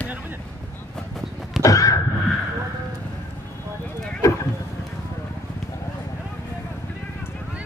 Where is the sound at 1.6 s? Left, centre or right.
Left.